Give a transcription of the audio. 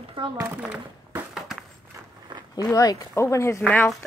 You like open his mouth.